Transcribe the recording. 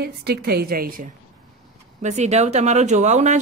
Stick થઈ જાય છે. બસ એ ડવ તમારો જોવાવું ના.